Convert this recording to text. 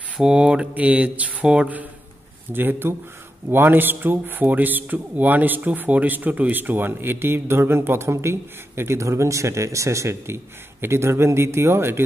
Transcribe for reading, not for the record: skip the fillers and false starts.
4H4, যেহেতু 1:4:1:4:2:1, এটি ধরবেন প্রথমটি, এটি ধরবেন শেষেরটি, এটি ধরবেন দ্বিতীয়, এটি।